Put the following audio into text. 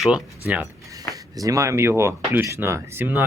Що зняти. Знімаємо його ключ на 17.